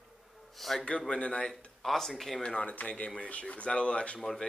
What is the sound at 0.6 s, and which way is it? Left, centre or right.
Speech, centre.